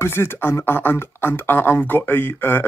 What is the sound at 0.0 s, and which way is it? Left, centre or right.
Speech, left.